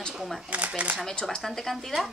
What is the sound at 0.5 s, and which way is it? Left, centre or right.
Speech, right.